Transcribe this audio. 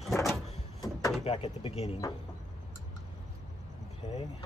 Way back at the beginning. Okay.